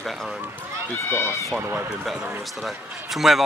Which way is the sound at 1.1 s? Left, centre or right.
Left.